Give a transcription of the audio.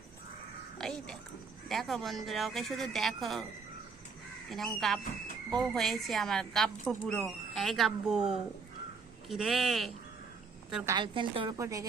ওই দেখো দেখো বন্ধুরা, ওকে শুধু দেখো কিরম গাব্য হয়েছে আমার গাব্য বুড়ো। এই গাব্য, কিরে, তোর গার্লফ্রেন্ড তোর উপর রেগে।